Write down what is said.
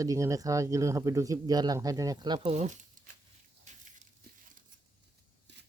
ระดิ่งกันนะครับอย่าลืมเข้าไปดูคลิปย้อนหลังให้ด้วยนะครับผม